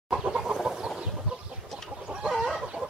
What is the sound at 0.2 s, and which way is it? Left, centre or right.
Chicken, right.